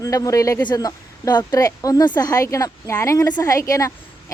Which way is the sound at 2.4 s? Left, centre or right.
Left.